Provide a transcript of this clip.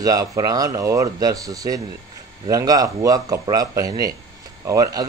ज़ाफ़रान और दर्स से रंगा हुआ कपड़ा पहने। और।